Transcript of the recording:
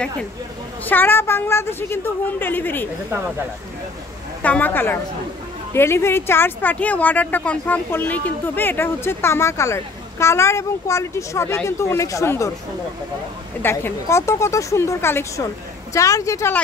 দেখেন সারা বাংলাদেশে কিন্তু হোম ডেলিভারি। তামা কালার। ডেলিভারি চার্জ পাঠিয়ে অর্ডারটা কনফার্ম করলেই কিন্তু হবে। এটা হচ্ছে তামা কালার। কালার এবং কোয়ালিটি সবই কিন্তু অনেক সুন্দর। দেখেন কত কত সুন্দর কালেকশন, যার যেটা।